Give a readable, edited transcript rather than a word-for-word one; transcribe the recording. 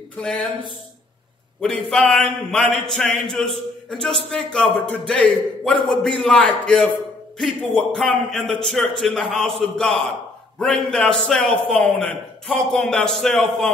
Cleansed? Would he find money changers? And just think of it today, what it would be like if people would come in the church, in the house of God, bring their cell phone and talk on their cell phone.